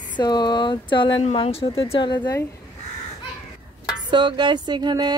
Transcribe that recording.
So চলেন মাংসতে চলে যাই। সো গাইস, এখানে